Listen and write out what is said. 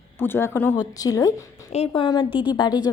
পুজো এখনও হচ্ছিলই। এরপর আমার দিদি বাড়ি যাবে।